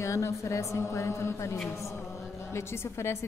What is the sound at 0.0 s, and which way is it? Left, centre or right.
A woman's voice, left.